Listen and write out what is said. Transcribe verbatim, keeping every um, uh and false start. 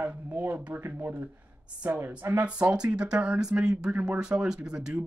Have more brick and mortar sellers. I'm not salty that there aren't as many brick and mortar sellers because I do.